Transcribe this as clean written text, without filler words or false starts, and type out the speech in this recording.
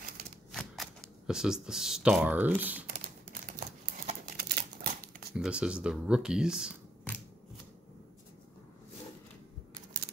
This is the Stars. And this is the Rookies.